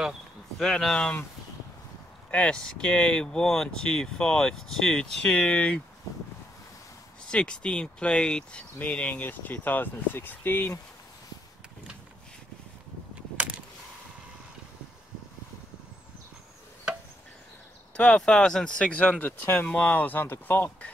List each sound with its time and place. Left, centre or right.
0.6 s speech: centre
2.3 s speech: centre
7.2 s speech: centre; by 10.7 s left
17.9 s speech: centre; by 20.9 s left